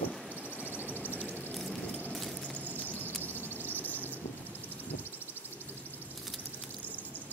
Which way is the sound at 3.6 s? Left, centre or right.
Left.